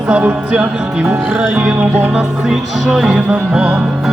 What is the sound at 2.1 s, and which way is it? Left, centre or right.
Music, centre.